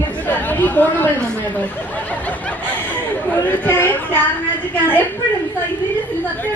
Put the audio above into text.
ഈ phone number തന്നെ കേട്ടോ. Full time star magic ആണ് എപ്പോഴും. സീരിയസ്ലി, സത്യം.